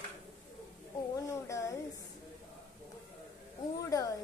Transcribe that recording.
O noodles, oodles.